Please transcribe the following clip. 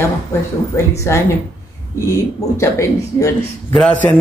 Pues un feliz año y muchas bendiciones. Gracias.